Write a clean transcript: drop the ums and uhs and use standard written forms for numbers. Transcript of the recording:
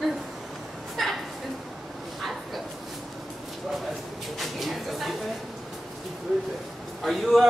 Are you?